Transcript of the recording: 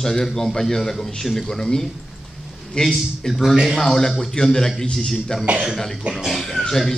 Ayer con compañeros de la Comisión de Economía, que es el problema o la cuestión de la crisis internacional económica. O sea,